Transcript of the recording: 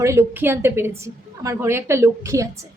ঘরে লক্ষ্মী আনতে পেরেছি, আমার ঘরে একটা লক্ষ্মী আছে।